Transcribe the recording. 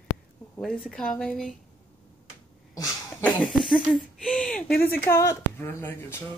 What is it called, baby? What is it called? Rear naked choke.